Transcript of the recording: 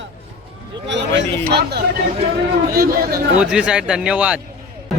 उजवी साईड. धन्यवाद.